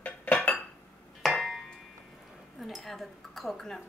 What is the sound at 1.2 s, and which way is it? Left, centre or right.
Hammer, centre.